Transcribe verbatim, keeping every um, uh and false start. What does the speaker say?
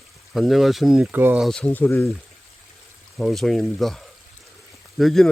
안녕하십니까. 산소리 방송입니다. 여기는